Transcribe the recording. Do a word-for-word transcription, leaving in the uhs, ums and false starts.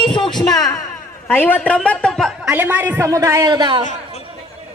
ಸೂಕ್ಷ್ಮ ಐವತ್ತೊಂಬತ್ತು ಪ- ಅಲೆಮಾರಿ ಸಮುದಾಯದ.